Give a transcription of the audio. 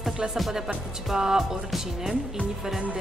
Această clasă poate participa oricine, indiferent de